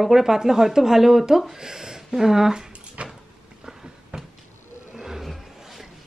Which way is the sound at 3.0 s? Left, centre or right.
Right.